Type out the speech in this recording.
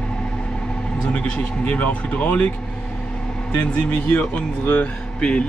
So eine Geschichten. Gehen wir auf Hydraulik. Dann sehen wir hier unsere